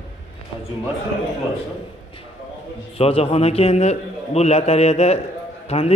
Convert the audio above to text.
Emas. Shohjahon aka, endi bu lotereyada qanday?